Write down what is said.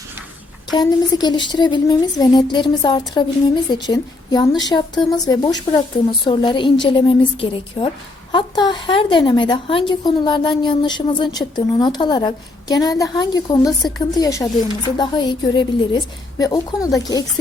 Kendimizi geliştirebilmemiz ve netlerimizi artırabilmemiz için yanlış yaptığımız ve boş bıraktığımız soruları incelememiz gerekiyor. Hatta her denemede hangi konulardan yanlışımızın çıktığını not alarak genelde hangi konuda sıkıntı yaşadığımızı daha iyi görebiliriz ve o konudaki eksik